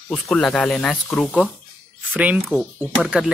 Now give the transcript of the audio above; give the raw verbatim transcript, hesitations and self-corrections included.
उसको लगा लेना है स्क्रू को। फ्रेम को ऊपर कर।